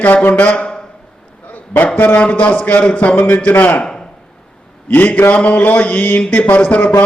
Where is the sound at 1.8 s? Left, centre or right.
Left.